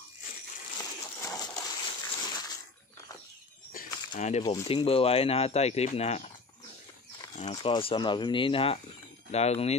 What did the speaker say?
เดี๋ยวผมทิ้งเบอร์ไว้นะฮะใต้คลิปนะฮะ ก็สำหรับคลิปนี้นะฮะ ลาตรงนี้